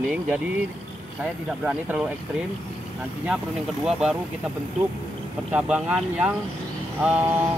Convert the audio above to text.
Jadi saya tidak berani terlalu ekstrim. Nantinya pruning kedua baru kita bentuk percabangan yang